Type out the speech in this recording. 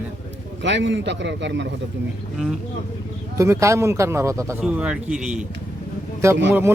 काय म्हणून तक्रार करणार होता तुम्ही? तुम्ही काय म्हणून करणार होता तक्रार? शिवगाड केली. त्या.